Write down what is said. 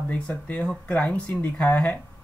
देख सकते हो क्राइम सीन दिखाया है।